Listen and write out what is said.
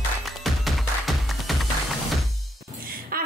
A